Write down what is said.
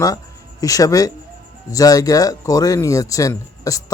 হিসাবে জায়গা করে নিয়েছেন।